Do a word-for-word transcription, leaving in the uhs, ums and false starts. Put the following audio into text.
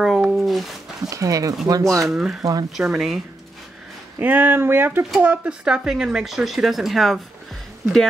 Okay, one, one, one. Germany. And we have to pull out the stuffing and make sure she doesn't have damage.